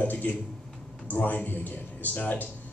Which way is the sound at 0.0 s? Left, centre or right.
Left.